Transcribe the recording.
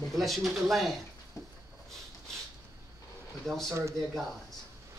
Bless you with the land, but don't serve their gods.